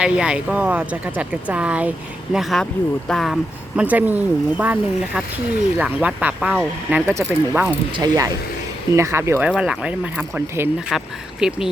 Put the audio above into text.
ใหญ่ก็จะกระจัดกระจายนะครับ อยู่ตามมันจะมีอยู่หมู่บ้านหนึ่งนะครับ ที่หลังวัดป่าเป้า นั้นก็จะเป็นหมู่บ้านของคนไทยใหญ่ นะครับ เดี๋ยวไว้วันหลังไว้มาทำคอนเทนต์นะครับ คลิปนี้